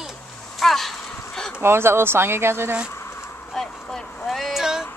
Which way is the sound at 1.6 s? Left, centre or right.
Right.